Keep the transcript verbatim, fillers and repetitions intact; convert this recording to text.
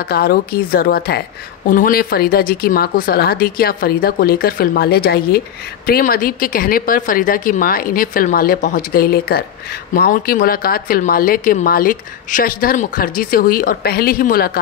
कलाकारों की ज़रूरत है। उन्होंने फरीदा जी की मां को सलाह दी कि आप फरीदा को लेकर फिल्मालय जाइए। प्रेम अदीब के कहने पर फरीदा की मां इन्हें फिल्मालय पहुंच गई लेकर। वहां उनकी मुलाकात फिल्मालय के मालिक शशधर मुखर्जी से हुई और पहली ही मुलाकात।